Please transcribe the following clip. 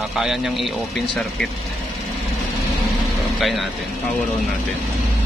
Kaya niyang i-open circuit. So, apply natin. Power on natin.